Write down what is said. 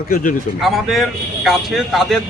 কেউ জড়িত না। আমাদের কাছে তাদের।